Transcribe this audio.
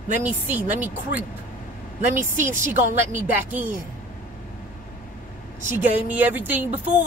Let me see. Let me creep. Let me see if she gonna let me back in. She gave me everything before.